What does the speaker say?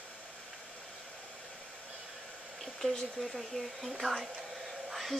Yep, there's a grid right here. Thank God.